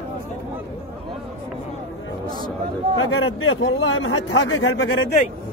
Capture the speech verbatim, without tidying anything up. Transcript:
بص عليك. بقرة بيت والله ما حد حققها البقرة دي.